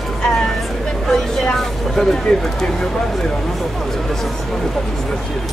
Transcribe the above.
Sai perché? Perché mio padre era nato a Palermo, mio padre fa.